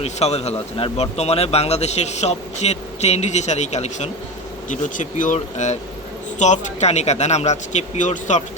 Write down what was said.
সবাই ভালো আছেন। আর বর্তমানে বাংলাদেশের সবচেয়ে ট্রেন্ডি যে শাড়ি কালেকশন, যেটা হচ্ছে পিওর সফট কানি কাতান। আমরা আজকে পিওর সফট।